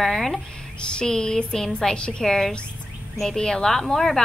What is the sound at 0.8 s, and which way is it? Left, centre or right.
A woman's voice, centre.